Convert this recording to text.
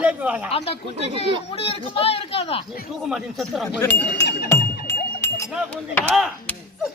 அந்த குஞ்சுக்கு முடி இருக்குமா இருக்காதா? நீ தூக்க மாட்டேன்னு செத்துறான் போய். என்ன குஞ்சுங்க?